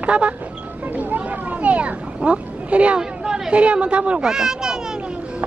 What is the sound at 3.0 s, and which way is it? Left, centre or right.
Speech, centre.